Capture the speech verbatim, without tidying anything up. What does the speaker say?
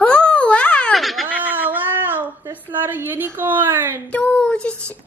Oh, wow! Wow, wow. There's a lot of unicorn. Oh, just.